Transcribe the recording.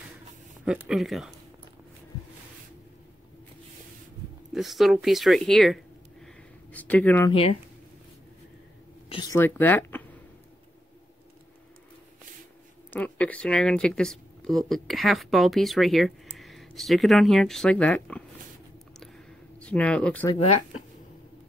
Where'd it go? This little piece right here. Stick it on here. Just like that. Okay, so now you're going to take this little, like, half ball piece right here. Stick it on here just like that. So now it looks like that.